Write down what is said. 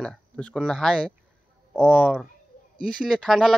ना, तो उसको नहाए और इसीलिए ठंडा लग।